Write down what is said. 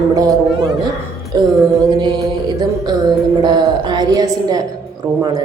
നമ്മുടെ റൂമാണ്. അങ്ങനെ ഇതും നമ്മുടെ ആര്യാസിന്റെ റൂമാണ്.